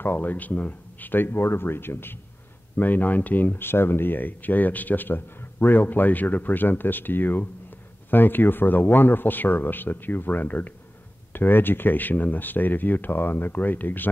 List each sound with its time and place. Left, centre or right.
0.0 s speech: left
2.8 s speech: left